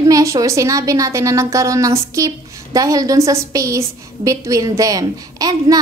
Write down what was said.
Measure, sinabi natin na nagkaroon ng skip dahil dun sa space between them. And now,